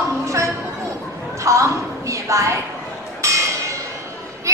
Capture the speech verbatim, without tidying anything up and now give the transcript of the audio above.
庐山瀑布，唐·李白。